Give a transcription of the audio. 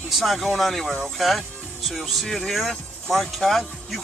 It's not going anywhere, okay? So you'll see it here, Marquette. You